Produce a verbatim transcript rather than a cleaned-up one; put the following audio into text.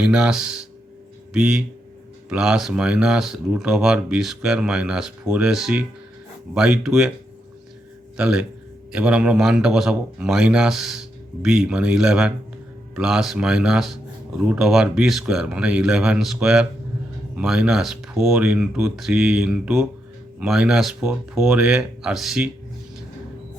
Minus b plus minus root over b square minus four a c by two a। তাহলে এবার আমরা মানটা বসাবো। Minus B মানে eleven plus minus root over b square মানে eleven square minus four into three into minus four, four a R C.